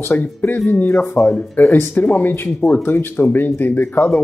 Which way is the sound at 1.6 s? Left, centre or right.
Left.